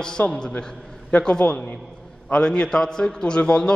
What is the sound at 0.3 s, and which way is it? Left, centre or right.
A man's voice, left.